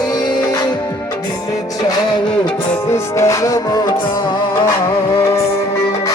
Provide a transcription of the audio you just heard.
నిలిచావు ప్రతి స్థలమునా.